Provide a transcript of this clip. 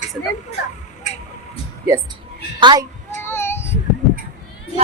Yes, hi.